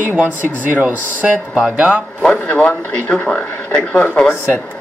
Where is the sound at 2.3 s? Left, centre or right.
Left.